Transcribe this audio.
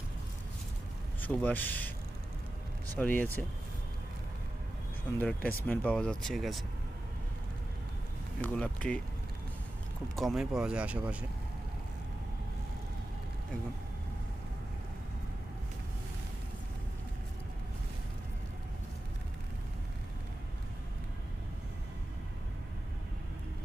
সুবাস ছড়িয়েছে, সুন্দর একটা স্মেল পাওয়া যাচ্ছে গাছে। এই গোলাপটি খুব কমই পাওয়া যায় আশেপাশে। এখন।